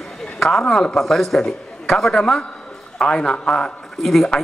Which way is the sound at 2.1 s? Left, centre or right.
Centre.